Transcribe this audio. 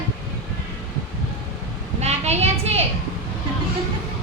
નાક અહીંયા છે.